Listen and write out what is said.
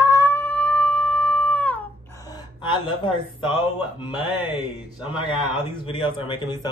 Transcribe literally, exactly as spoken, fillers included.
I love her so much. Oh my God, all these videos are making me so